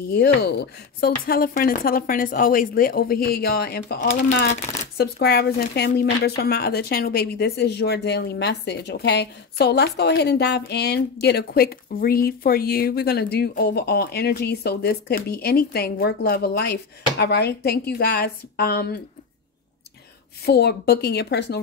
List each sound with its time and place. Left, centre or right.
0.1 s speech: left
20.4 s speech: left